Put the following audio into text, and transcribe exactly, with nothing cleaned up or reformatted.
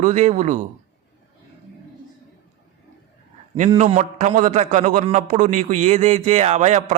గురుదేవులు నిన్ను మొట్టమొదట కనుగొన్నప్పుడు నీకు ఏదైతే అభయ.